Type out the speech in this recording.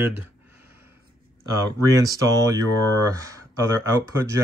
Reinstall your other output jack.